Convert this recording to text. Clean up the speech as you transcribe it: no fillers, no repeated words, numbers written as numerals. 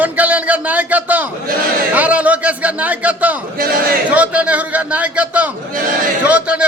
పవన్ కళ్యాణ్ గారి నాయకత్వం, నారా లోకేష్ గారి నాయకత్వం, జ్యోతుల నెహ్రూ గారి నాయకత్వం, జ్యోతుల.